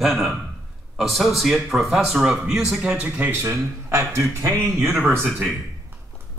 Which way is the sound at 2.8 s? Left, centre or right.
Right.